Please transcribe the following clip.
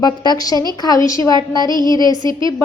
बघता क्षणी खावीशी वाटणारी ही रेसिपी.